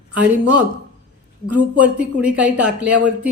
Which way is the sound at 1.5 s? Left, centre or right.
Centre.